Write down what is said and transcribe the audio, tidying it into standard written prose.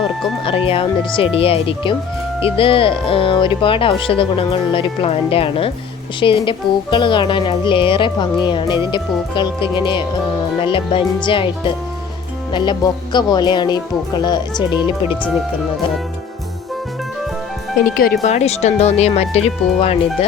എല്ലാവർക്കും അറിയാവുന്നൊരു ചെടിയായിരിക്കും. ഇത് ഒരുപാട് ഔഷധ ഗുണങ്ങളുള്ളൊരു പ്ലാന്റാണ്. പക്ഷേ ഇതിന്റെ പൂക്കൾ കാണാൻ അതിലേറെ ഭംഗിയാണ്. ഇതിന്റെ പൂക്കൾക്ക് ഇങ്ങനെ നല്ല ബഞ്ചായിട്ട് നല്ല ബൊക്ക പോലെയാണ് ഈ പൂക്കൾ ചെടിയിൽ പിടിച്ച് നിൽക്കുന്നത്. എനിക്ക് ഒരുപാട് ഇഷ്ടം തോന്നിയ മറ്റൊരു പൂവാണിത്.